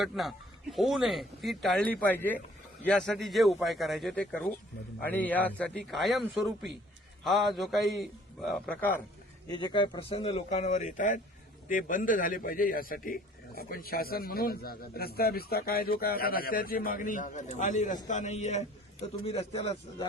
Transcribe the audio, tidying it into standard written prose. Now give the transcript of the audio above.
घटना होऊ नये, ती टाळली पाहिजे, यासाठी जे उपाय करायचे ते करू. आणि यासाठी कायमस्वरूपी हा जो काही प्रकार, हे जे काही प्रसंग लोकांवर येत आहेत ते बंद झाले पाहिजे. यासाठी आपण शासन म्हणून रस्ता बिस्ता काय जो काय आता रस्त्याची मागणी आली, रस्ता नाही आहे तर तुम्ही रस्त्याला.